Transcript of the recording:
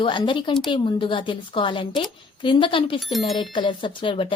అందరికంటే ముందుగా తెలుసుకోవాలంటే క్రింద కనిపిస్తున్న red colour subscribe button.